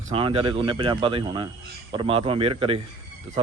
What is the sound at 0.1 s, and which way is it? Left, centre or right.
A man's voice, centre.